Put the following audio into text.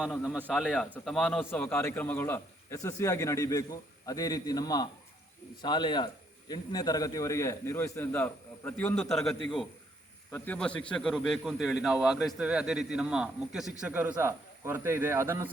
ನಮ್ಮ ಶಾಲೆಯ ಶತಮಾನೋತ್ಸವ ಕಾರ್ಯಕ್ರಮಗಳು ಯಶಸ್ವಿಯಾಗಿ ನಡೀಬೇಕು. ಅದೇ ರೀತಿ ನಮ್ಮ ಶಾಲೆಯ 8ನೇ ತರಗತಿವರೆಗೆ ನಿರ್ವಹಿಸಿದ ಪ್ರತಿಯೊಂದು ತರಗತಿಗೂ ಪ್ರತಿಯೊಬ್ಬ ಶಿಕ್ಷಕರು ಬೇಕು ಅಂತ ಹೇಳಿ ನಾವು ಆಗ್ರಹಿಸ್ತೇವೆ. ಅದೇ ರೀತಿ ನಮ್ಮ ಮುಖ್ಯ ಶಿಕ್ಷಕರು ಸಹ ಕೊರತೆ ಇದೆ, ಅದನ್ನು.